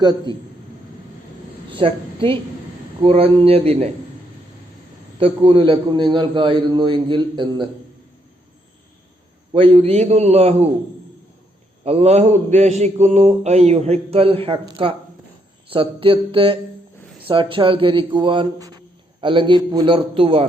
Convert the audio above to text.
കത്തി ശക്തി കുറഞ്ഞതിനെ, തക്കൂനുലക്കും നിങ്ങൾക്കായിരുന്നു എങ്കിൽ എന്ന്. വയുരീദുല്ലാഹു അള്ളാഹു ഉദ്ദേശിക്കുന്നു, അൻ യുഹിക്കൽ ഹക്ക സത്യത്തെ സാക്ഷാത്കരിക്കുവാൻ അല്ലെങ്കിൽ പുലർത്തുവാൻ.